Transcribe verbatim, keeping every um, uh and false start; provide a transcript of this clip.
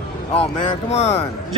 Oh man, come on.